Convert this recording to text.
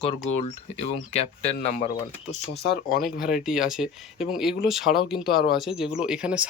Gold এবং captain number 1। তো শশার অনেক ভ্যারাইটি আছে এবং এগুলো ছাড়াও কিন্তু আরও আছে যেগুলো এখানে।